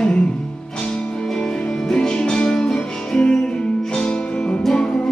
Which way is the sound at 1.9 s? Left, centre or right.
Centre.